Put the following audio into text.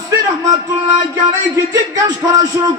রহমাতুল্লাহ আলাইহি জিজ্ঞাসা করা শুরু।